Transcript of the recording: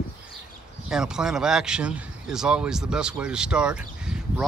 And a plan of action is always the best way to start.